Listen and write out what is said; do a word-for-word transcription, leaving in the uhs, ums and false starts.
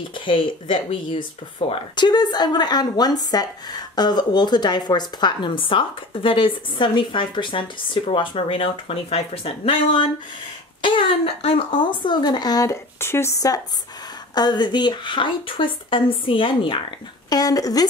D K that we used before. To this, I want to add one set of Wool to Dye Force Platinum Sock that is seventy-five percent superwash merino, twenty-five percent nylon. And I'm also gonna add two sets of the High Twist M C N yarn. And this